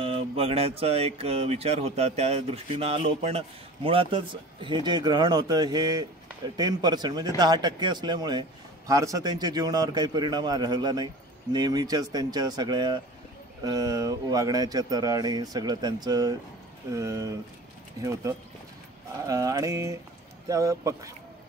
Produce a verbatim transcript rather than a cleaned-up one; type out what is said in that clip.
बघण्याचा एक विचार होता, त्या दृष्टीनं आलो. पण मुळातच हे जे ग्रहण होतं हे टेन पर्सेंट म्हणजे दहा टक्के असल्यामुळे फारसा त्यांच्या जीवनावर काही परिणाम आढळला नाही. नेहमीच्याच त्यांच्या सगळ्या वागण्याच्या तरा आणि सगळं त्यांचं हे होतं. आणि त्या पक्ष.